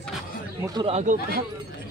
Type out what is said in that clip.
Motor agaw pa.